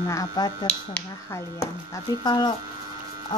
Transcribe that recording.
Apa terserah kalian. Tapi kalau